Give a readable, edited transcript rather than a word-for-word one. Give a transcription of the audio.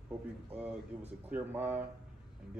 Hope you give us a clear mind and